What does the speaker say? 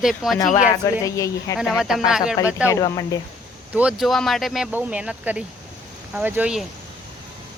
અને હવે આગળ જઈએ. અને હવે તમને આગળ બતાવું. હેડવા માંડે. ધોધ જોવા માટે મેં બહુ મહેનત કરી. હવે જોઈએ.